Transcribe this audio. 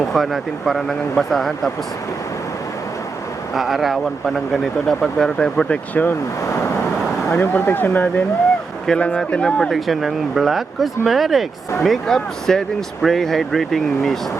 Mukha natin para nangang basahan tapos aarawan pa ng ganito. Dapat meron tayong protection. Ano yung protection natin? Kailangan natin ng protection ng Black Cosmetics Makeup Setting Spray Hydrating Mist.